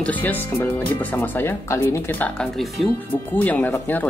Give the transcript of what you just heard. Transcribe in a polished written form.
Enthusiast, kembali lagi bersama saya. Kali ini kita akan review buku yang mereknya.